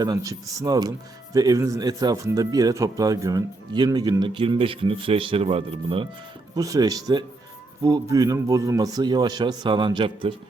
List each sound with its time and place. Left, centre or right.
0.0 s speech: centre